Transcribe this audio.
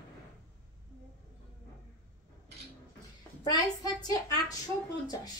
Price থাকছে 850।